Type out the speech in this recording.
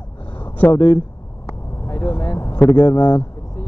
What's up, dude? How you doing, man? Pretty good, man. Good to see.